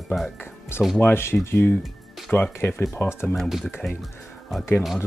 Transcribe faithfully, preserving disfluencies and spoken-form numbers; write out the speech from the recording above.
Back. So why should you drive carefully past the man with the cane? Again, I just